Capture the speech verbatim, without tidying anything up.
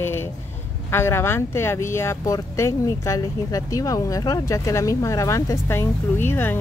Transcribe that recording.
Agravante había por técnica legislativa un error, ya que la misma agravante está incluida en